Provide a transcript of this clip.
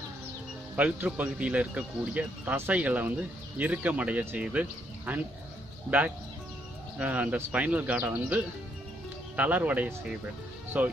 வயிற்று பகுதியில் இருக்கக்கூடிய தசைகளை வந்து இறுக்கமடைய செய்து அண்ட் பேக் அந்த ஸ்பைனல் கார்டை வந்து தளர்வடைய செய்யுது. ஸோ.